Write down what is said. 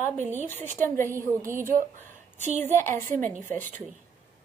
Belief system रही होगी जो चीज़ें ऐसे मैनिफेस्ट हुई।